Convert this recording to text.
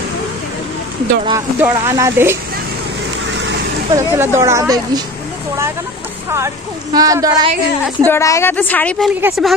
दौड़ा दौड़ा ना दे, पता चला दौड़ा देगी। हाँ दौड़ाएगा दौड़ाएगा तो साड़ी पहन के कैसे भाग।